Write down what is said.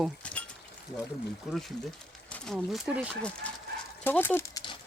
그 아들 물그릇인데? 물 끓이시고. 저것도.